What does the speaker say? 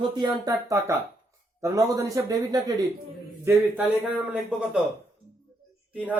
খতিয়ানটার টাকা। তাহলে নগদান হিসাব ডেবিট না ক্রেডিট? ডেবিট। তাহলে এখানে আমরা লিখবো কত? 3000।